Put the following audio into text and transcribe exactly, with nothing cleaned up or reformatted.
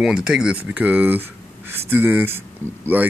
Want to take this because students like.